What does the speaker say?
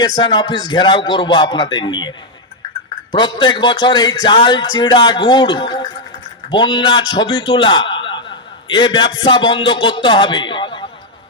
Office ঘেরাও করব আপনাদের নিয়ে। প্রত্যেক বছর এই চাল, চিড়া, গুড়, বন্যা ছবি তোলা, এ ব্যবসা বন্ধ করতে হবে।